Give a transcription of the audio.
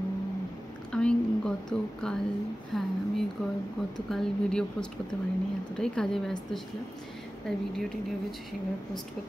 আমি গতকাল video post করতে পারিনি, এতটাই কাজে ব্যস্ত ছিলাম, তাই ভিডিও টিডিও কিছু সেভাবে পোস্ট করতে।